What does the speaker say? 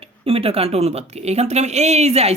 Emitter কারেন্টের অনুপাতকে। এখান থেকে আমি এই যে।